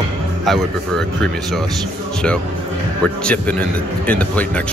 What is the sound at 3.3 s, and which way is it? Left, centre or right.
Speech, centre.